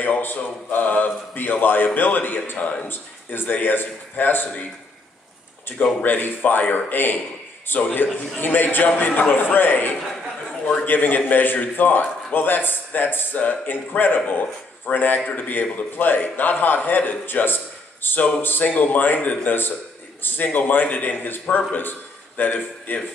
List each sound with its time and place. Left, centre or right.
0.2 s a man's voice: left
2.6 s speech: left
2.9 s a man's voice: left
6.0 s a man's voice: left